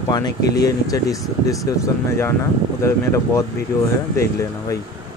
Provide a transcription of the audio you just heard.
पाने के लिए नीचे डिस्क्रिप्शन में जाना, उधर मेरा बहुत वीडियो है, देख लेना भाई।